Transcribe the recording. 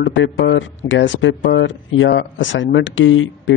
Paper, gas paper या assignment की।